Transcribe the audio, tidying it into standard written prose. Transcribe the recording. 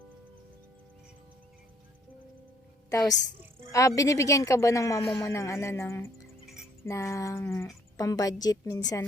Tapos, binibigyan ka ba ng mama mo ng ano, ng pambudget minsan?